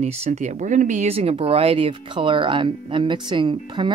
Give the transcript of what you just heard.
Cynthia. We're going to be using a variety of color. I'm mixing